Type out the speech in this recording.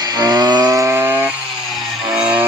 (no speech)